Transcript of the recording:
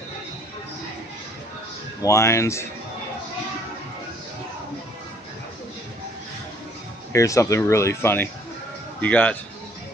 Wines. Here's something really funny. You got